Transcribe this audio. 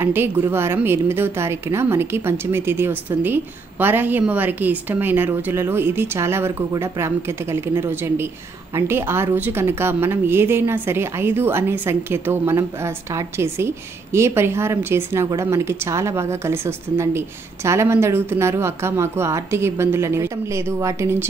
అంటే గురువారం 8వ తారీఖున మనకి పంచమి తిథి వస్తుంది. వారాహి అమ్మవారికి ఇష్టమైన రోజులలో ఇది చాలా వరకు కూడా ప్రాముఖ్యత కలిగిన రోజండి. అంటే ఆ రోజు కనుక మనం ఏదైనా సరే 5 అనే సంఖ్యతో మనం స్టార్ట్ చేసి ఏ పరిహారం చేసినా కూడా మనకి చాలా బాగా కలిసి వస్తుందండి. చాలామంది అడుగుతున్నారు, అక్క మాకు ఆర్థిక ఇబ్బందులు అనేవి లేదు, వాటి నుంచి